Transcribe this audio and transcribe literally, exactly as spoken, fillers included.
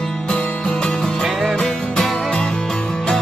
되는 게.